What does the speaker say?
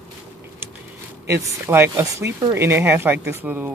It's like a sleeper, and it has like this little